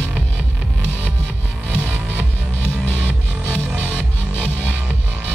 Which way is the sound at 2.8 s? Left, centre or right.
Left.